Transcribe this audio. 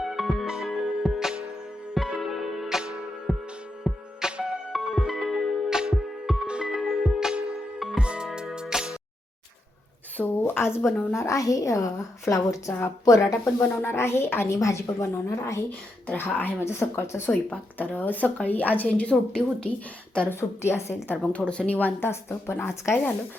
So आज बनवणार आहे फ्लावरचा पराठा पण बनवणार आहे आणि भाजी पण बनवणार आहे. तर हा आहे माझा सकाळचा स्वयंपाक. तर सकाळी आज यांची सुट्टी होती, तर सुट्टी असेल तर मग थोडंसं निवांत असतं. पण आज काय झालं?